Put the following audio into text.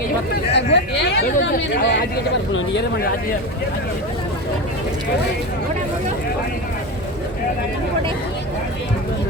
ಆಚೆ ಬರ್ಪುನ ಏರು ಮಂಡ ಆಚೆ.